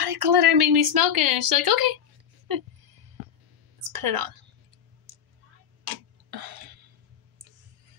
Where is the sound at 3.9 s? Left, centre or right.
Right.